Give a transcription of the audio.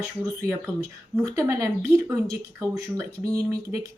Başvurusu yapılmış. Muhtemelen bir önceki kavuşumda, 2022'deki